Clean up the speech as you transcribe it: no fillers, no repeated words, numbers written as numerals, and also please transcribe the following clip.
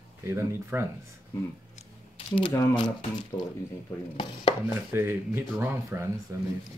They then need friends. 친구 잘못 만나면 또 인생이 버리는 거예요. And then if they meet the wrong friends, then they